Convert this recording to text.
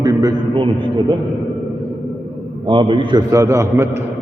1513'te de ağabeyi Şehzade Ahmet.